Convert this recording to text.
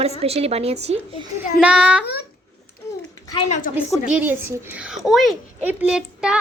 Specially বানিয়েছি। না। খাই না। বিস্কুট দিয়ে দিয়েছি। ওই এই প্লেটটা।